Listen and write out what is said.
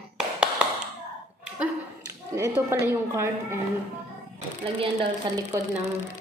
Ah, ito pala yung card and lagyan daw sa likod ng